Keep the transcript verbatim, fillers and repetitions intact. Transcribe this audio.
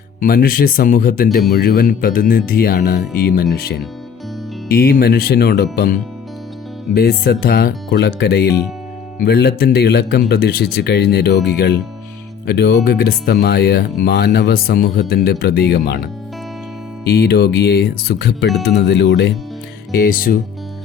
മനുഷ്യ സമൂഹത്തിന്റെ മുഴുവൻ പ്രതിനിധിയാണ് ഈ മനുഷ്യൻ. ഈ മനുഷ്യനോടൊപ്പം ബേത്സഥ കുളക്കരയിൽ വെള്ളത്തിന്റെ ഇളക്കം പ്രതീക്ഷിച്ച് കഴിഞ്ഞ രോഗികൾ രോഗഗ്രസ്തമായ മാനവ സമൂഹത്തിന്റെ പ്രതീകമാണ്. ഈ രോഗിയെ സുഖപ്പെടുത്തുന്നതിലൂടെ യേശു.